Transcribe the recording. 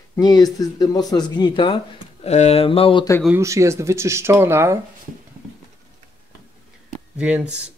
Nie jest mocno zgnita. Mało tego, już jest wyczyszczona, więc